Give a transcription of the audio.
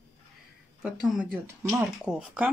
Потом идет морковка.